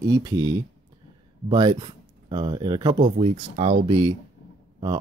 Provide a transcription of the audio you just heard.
EP, but in a couple of weeks I'll be